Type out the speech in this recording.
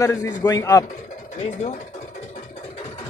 Is going up. Please do.